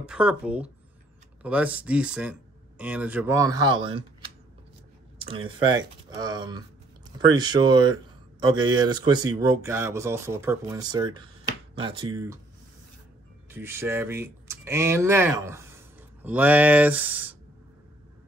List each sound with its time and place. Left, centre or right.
0.0 s speech: centre
5.2 s speech: centre
13.5 s speech: centre